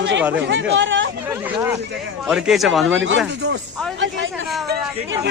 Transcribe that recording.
गर्दै हुनुहुन्थ्यो। अरू केही छ भन्नुपर्ने कुरा?